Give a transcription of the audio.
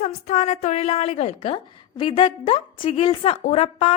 സംസ്ഥാന തൊഴിലാളികൾക്ക് വിദഗ്ധ ചികിത്സ.